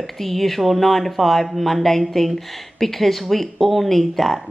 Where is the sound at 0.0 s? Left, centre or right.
Centre.